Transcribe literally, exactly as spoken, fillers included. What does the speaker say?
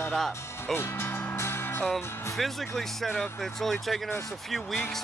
Up? Oh. Um, physically set up, it's only taken us a few weeks.